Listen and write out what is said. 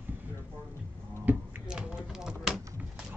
They're part of the, yeah, the White Sox are.